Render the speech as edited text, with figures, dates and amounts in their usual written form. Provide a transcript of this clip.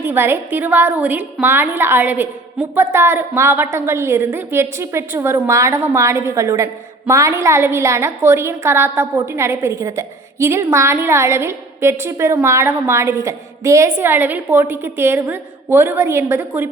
வரை திருவாரூரில் மாநில அளவில் 36 மாவட்டங்களிலிருந்து வெற்றி பெற்று வரும் மாணவ மாணவிகளுடன் மாநில அளவிலான கொரியன் கராத்தே போட்டி நடைபெறுகிறது. இதில் மாநில அளவில் வெற்றி பெறும் மாணவ மாணவிகள் தேசிய அளவில் போட்டிக்கு தேர்வு ஒருவர் என்பது.